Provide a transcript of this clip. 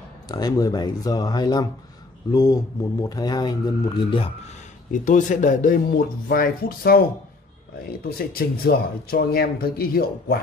Đấy, 17 giờ 25 lô 1122 nhân 1000 điểm. Thì tôi sẽ để đây một vài phút sau. Đấy, tôi sẽ chỉnh sửa cho anh em thấy cái hiệu quả.